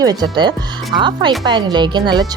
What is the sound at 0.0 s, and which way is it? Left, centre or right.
Speech, centre.